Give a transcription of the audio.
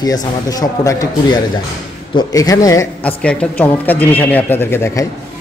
আমাদের সব প্রোডাক্টই কুরিয়ারে যায়। তো এখানে আজকে একটা চমৎকার জিনিস আমি আপনাদেরকে দেখাই।